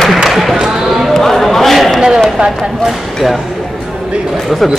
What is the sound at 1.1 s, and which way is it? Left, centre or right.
Speech, centre.